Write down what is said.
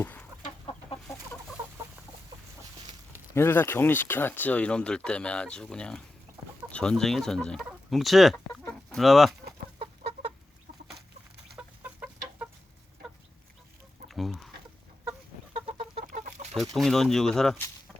얘들 다 격리시켜놨죠. 이놈들 때문에 아주 그냥 전쟁이야 전쟁. 뭉치 일로와봐. 백봉이 던지고 살아.